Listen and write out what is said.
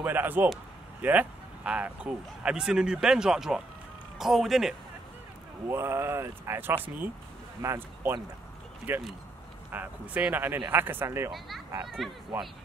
Wear that as well. Yeah? Alright, cool. Have you seen the new Benjart drop? Cold, innit? What? Alright, trust me, man's on that. You get me? Alright, cool. Saying that and then it. Hakkasan later. Alright, cool. One.